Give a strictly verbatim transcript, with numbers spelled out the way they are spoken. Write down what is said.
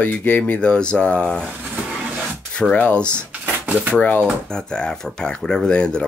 You gave me those uh, Pharrells, the Pharrell, not the Afro Pack, whatever they ended up.